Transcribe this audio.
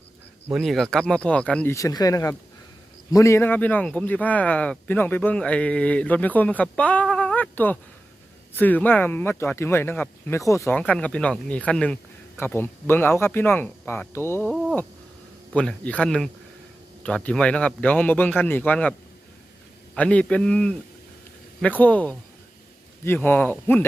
มื้อนี้ก็กลับมาพ้อกันอีกเช่นเคยนะครับ มื้อนี้นะครับพี่น้องผมสิพาพี่น้องไปเบิ่งไอ้รถแมคโครมั้ยครับป๊าดตัว ซื้อมาจอดทิ้งไว้นะครับแมคโครสองคันครับพี่น้องนี่คันหนึ่งครับผมเบิ่งเอาครับพี่น้องป๊าดตัว พุ่นน่ะอีกคันหนึ่ง จอดทิ้งไว้นะครับเดี๋ยวเรามาเบิ่งคันนี้ก่อนครับ อันนี้เป็น แมคโคร ยี่ห้อฮุนได